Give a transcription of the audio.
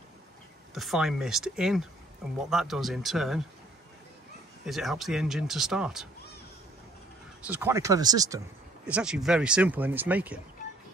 the fine mist in, and what that does in turn is it helps the engine to start. So it's quite a clever system. It's actually very simple in its making.